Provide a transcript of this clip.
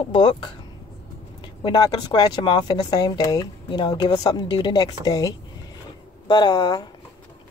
Book. We're not going to scratch them off in the same day. You know, give us something to do the next day. But